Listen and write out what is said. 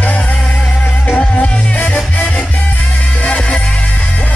(no speech)